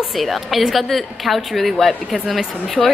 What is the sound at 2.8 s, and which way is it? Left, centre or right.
Speech, right.